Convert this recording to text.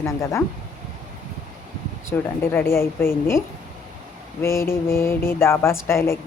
కదా, చూడండి రెడీ అయిపోయింది. వేడి వేడి దాబా స్టైల్ ఎగ్.